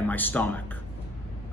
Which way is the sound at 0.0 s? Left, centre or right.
Centre.